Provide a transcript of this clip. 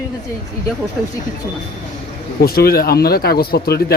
এটা পোস্ট অফিসে কিচ্ছু না। পোস্ট অফিসে আপনারা কাগজপত্রটি।